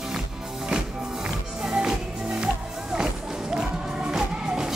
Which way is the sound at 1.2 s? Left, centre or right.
Centre.